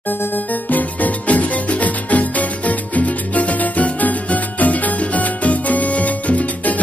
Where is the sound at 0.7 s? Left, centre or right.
Left.